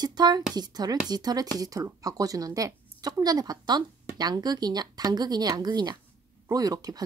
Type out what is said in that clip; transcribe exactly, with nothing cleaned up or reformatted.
디지털, 디지털을 디지털을 디지털로 바꿔주는데 조금 전에 봤던 양극이냐, 단극이냐, 양극이냐로 이렇게.